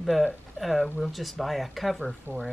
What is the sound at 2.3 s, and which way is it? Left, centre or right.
Speech, right.